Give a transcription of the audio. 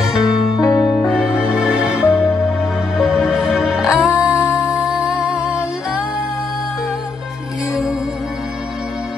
I love you.